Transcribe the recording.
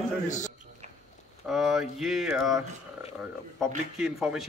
ये पब्लिक की इंफॉर्मेशन।